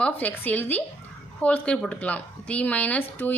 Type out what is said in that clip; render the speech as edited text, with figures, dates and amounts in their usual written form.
Of X எழுதி whole square போட்டுக்கலாம். Three minus two.